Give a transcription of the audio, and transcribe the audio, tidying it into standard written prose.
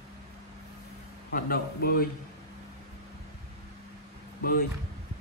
Hoạt động bơi. Bơi.